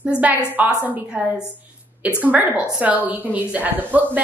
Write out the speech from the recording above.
This bag is awesome because it's convertible. So you can use it as a book bag.